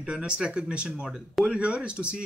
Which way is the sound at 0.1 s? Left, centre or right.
Centre.